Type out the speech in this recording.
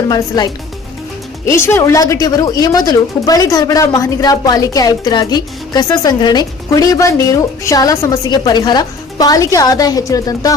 ಸನ್ಮಾನಿಸಲಾಯಿತು. ಈಶ್ವರ್ ಉಳ್ಳಾಗಡ್ಡಿಯವರು ಈ ಮೊದಲು ಹುಬ್ಬಳ್ಳಿ ಧಾರವಾಡ ಮಹಾನಗರ ಪಾಲಿಕೆ ಆಯುಕ್ತರಾಗಿ ಕಸ ಸಂಗ್ರಹಣೆ, ಕುಡಿಯುವ ನೀರು, ಶಾಲಾ ಸಮಸ್ಯೆಗೆ ಪರಿಹಾರ, ಪಾಲಿಕೆ ಆದಾಯ ಹೆಚ್ಚಳದಂತಹ.